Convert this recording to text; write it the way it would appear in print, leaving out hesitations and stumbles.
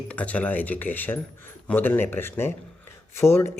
ಅಚಲ ಎಜುಕೇಷನ್. ಮೊದಲನೇ ಪ್ರಶ್ನೆ, ಫೋರ್ಡ್.